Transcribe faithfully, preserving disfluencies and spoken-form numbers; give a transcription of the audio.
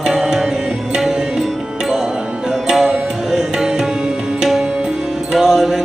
पांडवा घरी. द्वार.